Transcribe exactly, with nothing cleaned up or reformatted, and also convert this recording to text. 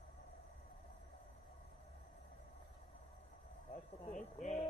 나이스 퍼트. 예.